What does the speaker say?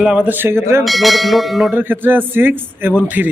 আমাদের সেক্ষেত্রে লোডের ক্ষেত্রে 6 এবং 3।